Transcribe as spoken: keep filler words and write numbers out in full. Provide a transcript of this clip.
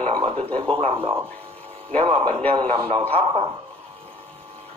Nằm ở tư thế bốn mươi lăm độ. Nếu mà bệnh nhân nằm đầu thấp á,